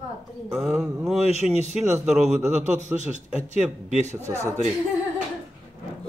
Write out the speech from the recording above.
Ну, еще не сильно здоровый, да тот, слышишь, а те бесятся, смотри.